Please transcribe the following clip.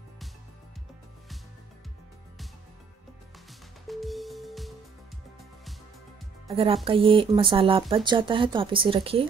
अगर आपका ये मसाला बच जाता है तो आप इसे रखिए।